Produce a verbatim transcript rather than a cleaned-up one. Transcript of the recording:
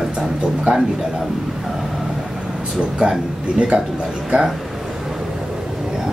Tercantumkan di dalam uh, slogan Bhinneka Tunggal Ika. Ya.